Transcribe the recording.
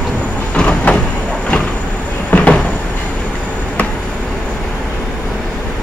(no speech)